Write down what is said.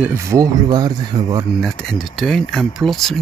De Vogelwaarde, we waren net in de tuin en plotseling